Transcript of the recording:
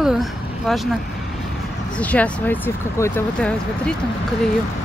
Важно сейчас войти в какой-то вот этот вот ритм, в колею.